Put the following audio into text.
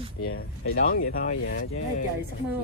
Dạ, thì đón vậy thôi dạ chứ. Trời sắp mưa.